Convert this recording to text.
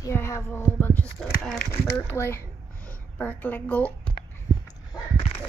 Yeah, I have a whole bunch of stuff. I have some Berkley Gold.